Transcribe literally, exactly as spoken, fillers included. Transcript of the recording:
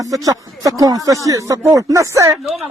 ဆယ့်ခြောက် ဆယ့်ခုနစ် ဆယ့်ရှစ် ဆယ့်ကိုး နှစ်ဆယ်။